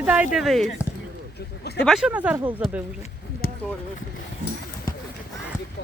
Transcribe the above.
Дай дивись. Ти бачив, Назар гол забив уже?